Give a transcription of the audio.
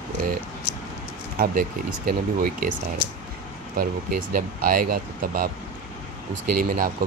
आप देखिए इसके अंदर भी वही केस आ रहा है, पर वो केस जब आएगा तो तब आप उसके लिए मैंने आपको।